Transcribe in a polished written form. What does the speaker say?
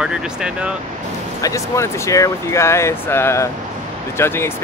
Harder to stand out. I just wanted to share with you guys the judging experience.